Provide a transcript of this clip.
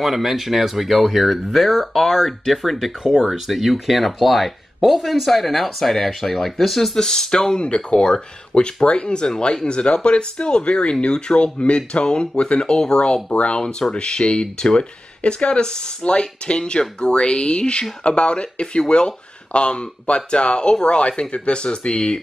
I want to mention as we go here, there are different decors that you can apply, both inside and outside actually. Like this is the stone decor, which brightens and lightens it up, but it's still a very neutral mid-tone with an overall brown sort of shade to it. It's got a slight tinge of greige about it, if you will. But overall, I think that this is the